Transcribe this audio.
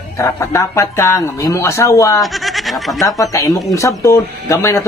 Karapat dapat ka nga mahimong asawa, karapat dapat ka imo kong sabton, gamay na.